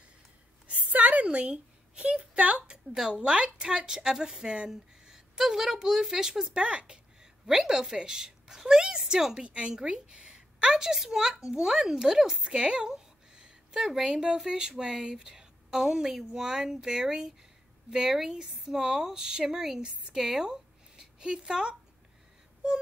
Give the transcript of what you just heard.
Suddenly, he felt the light touch of a fin. The little blue fish was back. "Rainbowfish, please don't be angry. I just want one little scale." The rainbow fish waved. Only one very, very small shimmering scale, he thought. Well,